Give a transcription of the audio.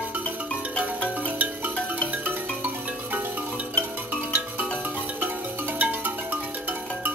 (no speech)